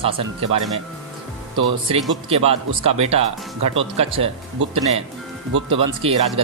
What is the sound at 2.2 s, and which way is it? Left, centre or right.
Speech, centre.